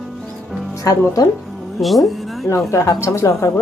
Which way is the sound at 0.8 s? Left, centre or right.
Left.